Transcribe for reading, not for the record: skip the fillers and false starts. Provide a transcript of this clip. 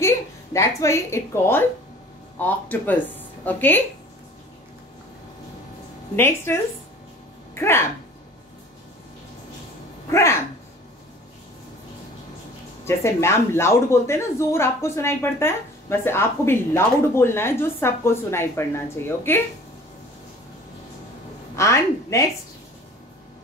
Okay, that's why it called octopus. Okay, next is crab. Crab. जैसे ma'am loud बोलते हैं ना, जोर आपको सुनाई पड़ता है, वैसे आपको भी लाउड बोलना है जो सबको सुनाई पड़ना चाहिए। Okay, and next.